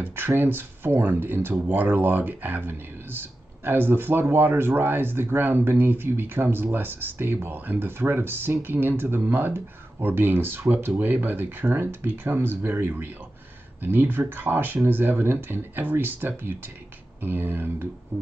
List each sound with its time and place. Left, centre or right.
0.0 s speech: right